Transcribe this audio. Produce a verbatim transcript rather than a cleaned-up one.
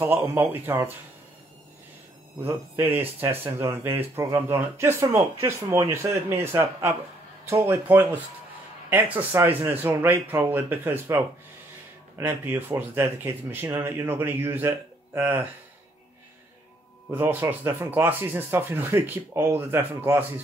A little multi-card with various testings on it, various programs on it, just for mo just for my own use. I mean, it's a, a totally pointless exercise in its own right, probably, because, well, an M P U four is a dedicated machine on it. You're not gonna use it uh, with all sorts of different glasses and stuff. You're not gonna keep all the different glasses.